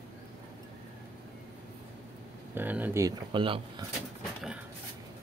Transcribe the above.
Sana dito ko lang.